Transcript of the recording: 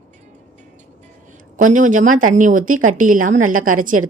கொஞ்சம் கொஞ்சமாக தண்ணி ஊற்றி கட்டி இல்லாமல் நல்லா கரைச்சி எடுத்து.